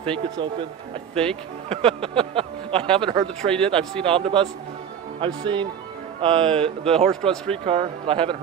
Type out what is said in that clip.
Think it's open. I think. I haven't heard the train yet. I've seen Omnibus. I've seen the horse-drawn streetcar, but I haven't